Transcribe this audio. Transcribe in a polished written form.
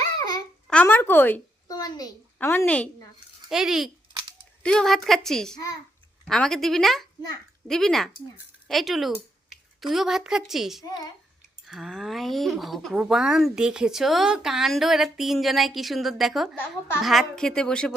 আমার কই? তোমার নেই। আমার নেই। না। এই রিক, তুইও ভাত খাচ্ছিস? হ্যাঁ। আমাকে দিবি না? না। দিবি না? না। এই টুলু, তুইও ভাত খাচ্ছিস? হ্যাঁ। হায় ভগবান, দেখেছো কাণ্ড? এরা তিনজনায় কি সুন্দর দেখো ভাত খেতে বসে।